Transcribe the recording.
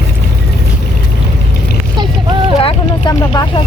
তো এখন হচ্ছে আমরা বাসা।